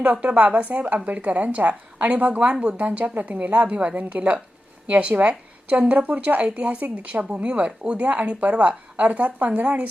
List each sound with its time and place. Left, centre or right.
0.0 s a woman's voice: right